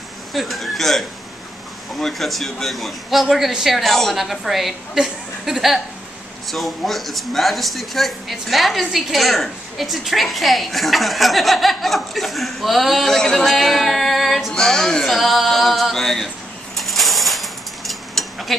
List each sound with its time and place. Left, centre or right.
0.3 s speech: centre
16.7 s mechanisms: centre